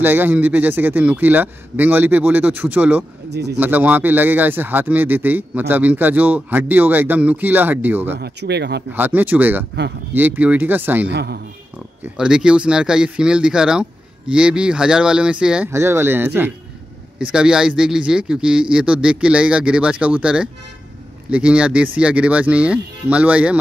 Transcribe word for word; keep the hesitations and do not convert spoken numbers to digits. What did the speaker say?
लगेगा हिंदी पे जैसे कहते हैं नुकीला, बंगाली पे बोले तो छुचोलो। जी जी। मतलब वहाँ पे लगेगा ऐसे हाथ में देते ही, मतलब इनका जो हड्डी होगा एकदम नुकीला हड्डी होगा। हाँ, चुभेगा हाथ में, हाथ में चुभेगा। हाँ, हाँ। ये एक प्योरिटी का साइन है। हाँ, हाँ, हाँ। ओके। और देखिए उस नर का ये फीमेल दिखा रहा हूँ, ये भी हज़ार वाले में से है, हज़ार वाले हैं ऐसा। इसका भी आइस देख लीजिए, क्योंकि ये तो देख के लगेगा गिरेबाज कबूतर है, लेकिन यह देसी या गिरेबाज नहीं है, मलवाई है।